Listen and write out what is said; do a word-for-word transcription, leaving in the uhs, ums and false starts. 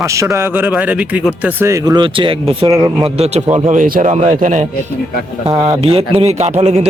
পাঁচশো টাকা করে ভাইরা বিক্রি করতেছে। এগুলো হচ্ছে এক বছরের মধ্যে হচ্ছে ফল পাবে। এছাড়া আমরা এখানে আহ, ভিয়েতনামি কাঁঠালও কিন্তু।